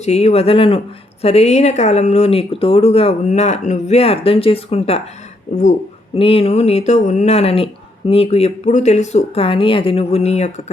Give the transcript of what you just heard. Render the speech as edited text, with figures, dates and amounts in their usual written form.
చెయ్యి వదలను. సరైన కాలంలో నీకు తోడుగా ఉన్నా నువ్వే అర్థం చేసుకుంటావు నేను నీతో ఉన్నానని. నీకు ఎప్పుడూ తెలుసు. కానీ అది నువ్వు నీ యొక్క.